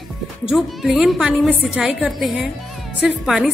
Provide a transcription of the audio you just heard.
जो प्लेन पानी में सिंचाई करते हैं, सिर्फ पानी।